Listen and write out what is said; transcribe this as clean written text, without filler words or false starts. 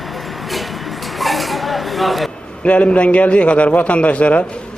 Elimden geldiği kadar vatandaşlara.